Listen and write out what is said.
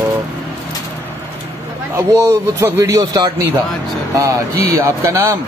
वो उस वक्त वीडियो स्टार्ट नहीं था। हाँ जी, आपका नाम?